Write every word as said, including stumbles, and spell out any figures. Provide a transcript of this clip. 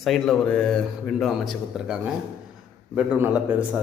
சைடில் ஒரு விண்டோ அமைச்சு கொடுத்துருக்காங்க. பெட்ரூம் நல்லா பெருசாக.